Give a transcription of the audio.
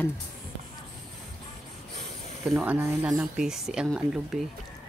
Kinuha na nila ng PC ang lubi.